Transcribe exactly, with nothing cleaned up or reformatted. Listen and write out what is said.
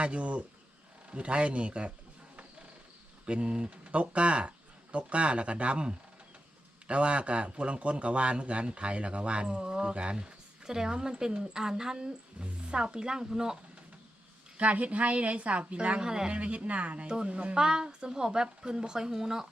อยู่ อยู่ไทยนี่ก็ เป็นตกก้าตกก้าแล้วก็ดำ แต่ว่าก็ผู้ลางคนก็ว่านคือกันไทยแล้วก็ว่านคือกัน แสดงว่ามันเป็นอ่านท่าน อืม สาวปีหลังพุ่นเนาะ การเฮ็ดไห้ได้สาวปีลัง เออหั่นแหละ แม่นว่าเฮ็ดนาได้ ต้นเนาะป้าสมพอแบบเพิ่นบ่ค่อยฮู้เนาะ